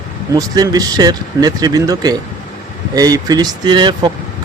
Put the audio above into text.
মুসলিম বিশ্বের নেতৃবৃন্দকে এই ফিলিস্তিনের।